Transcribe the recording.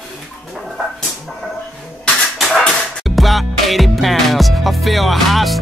About 80 pounds. I feel high.